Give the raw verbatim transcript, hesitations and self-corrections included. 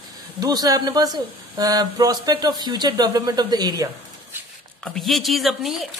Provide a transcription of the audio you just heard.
दूसरा है अपने पास prospect of future development of the area. अब ये चीज अपनी।